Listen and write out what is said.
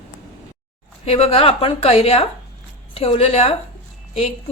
हे बघा, आपण कैऱ्या ठेवलेल्या एक.